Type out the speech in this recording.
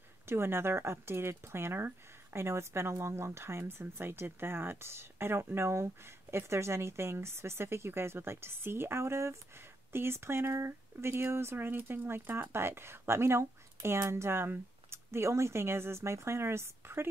Do another updated planner. I know it's been a long, long time since I did that. I don't know if there's anything specific you guys would like to see out of these planner videos or anything like that, but let me know. And the only thing is my planner is pretty